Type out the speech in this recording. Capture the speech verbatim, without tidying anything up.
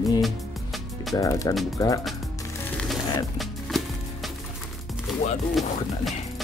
Ini kita akan buka. Waduh, kena nih.